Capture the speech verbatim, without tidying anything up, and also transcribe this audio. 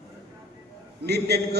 नीटनेटकं.